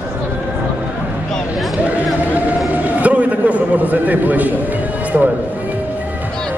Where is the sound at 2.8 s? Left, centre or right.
Centre.